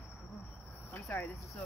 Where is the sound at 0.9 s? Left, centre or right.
Left.